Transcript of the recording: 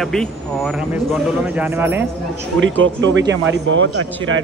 अभी और हम इस गोंडोला में जाने वाले हैं। पूरी कोक्टोबे की हमारी बहुत अच्छी राइड।